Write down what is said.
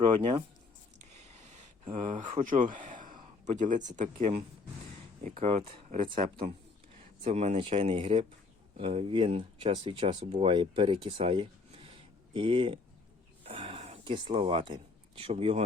Доброго дня. Хочу поділитися таким от рецептом. Це в мене чайний гриб. Він час від часу буває перекисає і кисловатий. Щоб його